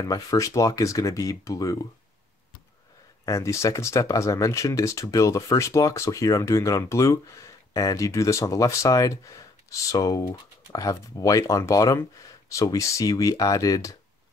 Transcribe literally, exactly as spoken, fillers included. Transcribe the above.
And my first block is gonna be blue. And the second step, as I mentioned, is to build the first block. So here I'm doing it on blue, and you do this on the left side. So I have white on bottom. So we see we added